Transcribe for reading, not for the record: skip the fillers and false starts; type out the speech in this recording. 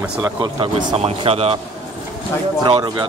È stata accolta questa mancata proroga.